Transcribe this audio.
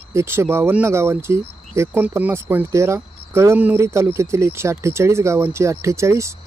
152 गावांची 49.13, कळमनुरी तालुक्यातील 148 गावांची 48.